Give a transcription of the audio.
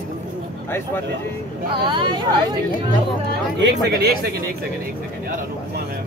Hi Swati ji. एक second, एक second, एक सेकंड, एक सेकंड यार, अनुपमा मैम।